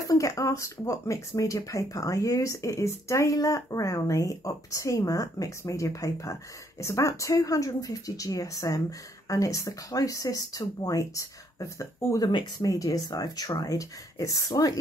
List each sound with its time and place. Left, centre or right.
0.0 s speech: left
12.3 s speech: left
12.6 s speech: left